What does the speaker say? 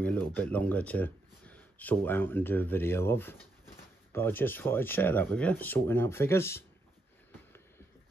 A little bit longer to sort out and do a video of, but I just thought I'd share that with you, sorting out figures.